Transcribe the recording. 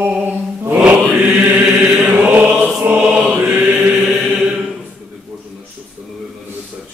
Тобі, Господи. Господи Боже наш, що встановив на небесах.